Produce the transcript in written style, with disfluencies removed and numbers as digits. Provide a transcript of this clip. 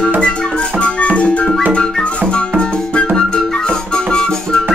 (no speech)